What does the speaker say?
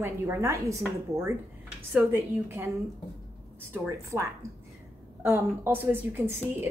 When you are not using the board, so that you can store it flat. Also, as you can see, it